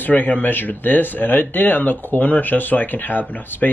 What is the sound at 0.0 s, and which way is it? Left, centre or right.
Speech, left.